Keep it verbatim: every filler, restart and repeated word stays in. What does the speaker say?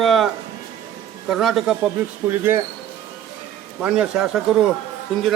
Karnataka public ಸ್ಕೂಲಿಗೆ ಮಾನ್ಯ ಶಾಸಕರು ಹಿಂದಿನ.